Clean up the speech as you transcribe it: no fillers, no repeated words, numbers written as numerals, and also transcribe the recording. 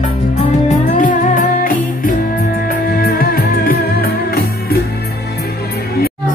Alaika.